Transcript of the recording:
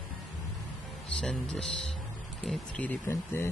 Send this. Okay, 3D print this.